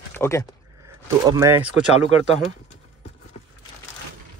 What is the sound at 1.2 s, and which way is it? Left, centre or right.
Speech, centre.